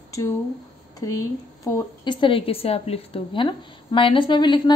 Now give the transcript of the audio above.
2 3 4, इस तरीके से आप लिख दोगे, है ना। माइनस में भी लिखना।